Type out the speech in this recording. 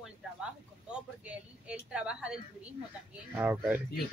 Con el trabajo y con todo, porque él trabaja del turismo también. Ah, ok.